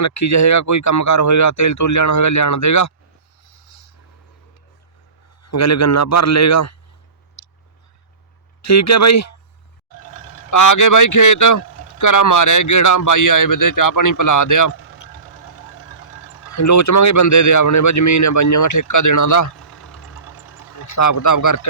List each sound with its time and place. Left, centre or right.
0.0 s speech: left
5.4 s speech: left
7.4 s a sound: left
8.6 s speech: left
14.7 s vehicle: left
14.9 s speech: left
19.9 s vehicle: left